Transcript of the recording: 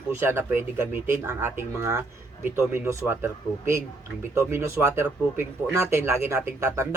Po siya na pwede gamitin ang ating mga bituminous waterproofing. Ang bituminous waterproofing po natin, lagi nating tatandaan.